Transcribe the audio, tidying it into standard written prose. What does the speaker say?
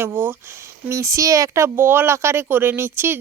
নেব। মিশিয়ে একটা বল আকারে করে নিচ্ছি।